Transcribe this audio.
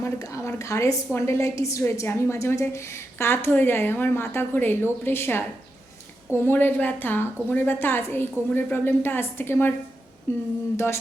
আমার ঘাড়ে স্পন্ডেলাইটিস রয়েছে, আমি মাঝে মাঝে কাত হয়ে যাই, আমার মাথা ঘোরে, লো প্রেশার, কোমরের ব্যথা। আজ এই কোমরের প্রবলেমটা আজ থেকে আমার 10।